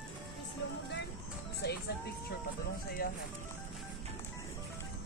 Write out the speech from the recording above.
Slow mo, girl. Sa isang picture, padulong sa iya.